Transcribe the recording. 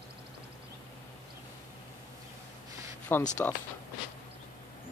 Fun stuff.